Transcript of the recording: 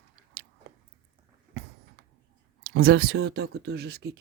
За все отак от уже скільки.